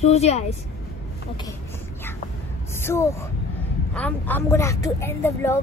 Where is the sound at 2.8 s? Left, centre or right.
Centre.